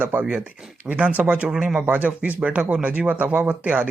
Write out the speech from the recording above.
અપાવી હતી. વિધાનસભા ચૂંટણીમાં ભાજપ 20 બેઠકો નજીવા તફાવતથી હારી.